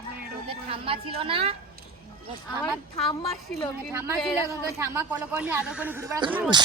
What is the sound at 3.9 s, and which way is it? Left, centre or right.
Speech, centre.